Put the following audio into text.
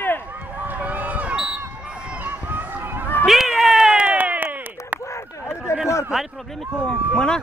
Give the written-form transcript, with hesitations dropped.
Bine! Are probleme cu mâna?